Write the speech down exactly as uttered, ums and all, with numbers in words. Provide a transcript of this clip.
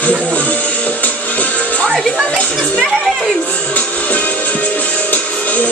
Oh, you got this in his face!